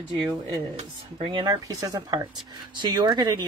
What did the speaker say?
Do is bring in our pieces and parts. So you are going to need